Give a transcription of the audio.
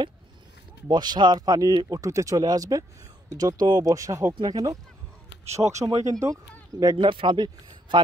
বর্ষার পানি অটুতে চলে আসবে, যত বর্ষা হোক না কেন সব সময় কিন্তু মেঘনার পানি।